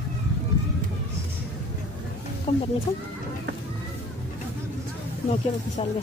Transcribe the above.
Con permiso. No quiero que salga.